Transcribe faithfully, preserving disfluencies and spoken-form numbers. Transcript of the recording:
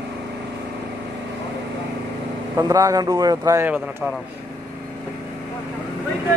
पंद्रह घंटू त्रै वदन अठारह।